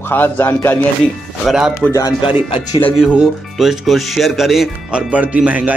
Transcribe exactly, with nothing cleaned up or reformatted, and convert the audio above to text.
खास जानकारियां दी। अगर आपको जानकारी अच्छी लगी हो तो इसको शेयर करें और बढ़ती महंगाई।